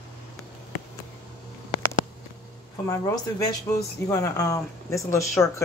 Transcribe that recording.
For my roasted vegetables, you're gonna, this is a little shortcut.